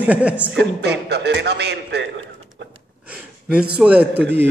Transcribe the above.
Si è spenta serenamente. Nel suo letto di